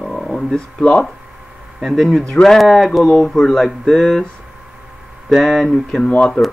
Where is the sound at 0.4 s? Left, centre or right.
Centre.